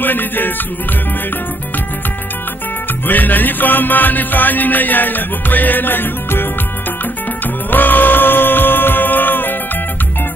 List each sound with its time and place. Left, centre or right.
0.0 s music: left
3.1 s music: left
7.7 s music: left